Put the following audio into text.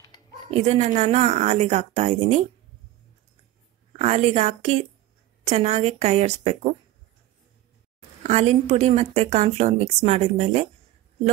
ಇದನ್ನು ನಾನು ಹಾಲಿಗೆ ಹಾಕ್ತಾ ಇದ್ದೀನಿ. ಹಾಲಿಗೆ ಹಾಕಿ ಚೆನ್ನಾಗಿ ಕೈ ಆಡಿಸ್ಬೇಕು. ಹಾಲಿನ ಪುಡಿ ಮತ್ತು ಕಾರ್ನ್ಫ್ಲೋರ್ ಮಿಕ್ಸ್ ಮಾಡಿದ ಮೇಲೆ.